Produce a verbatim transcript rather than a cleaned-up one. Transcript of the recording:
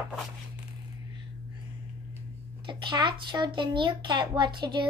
The cat showed the new cat what to do.